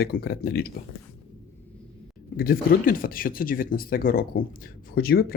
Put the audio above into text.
Konkretne liczby. Gdy w grudniu 2019 roku wchodziły